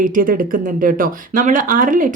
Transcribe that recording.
ചെയ്തെടുക്കുന്നുണ്ട് കേട്ടോ. നമ്മൾ 1/2 ലിറ്റർ.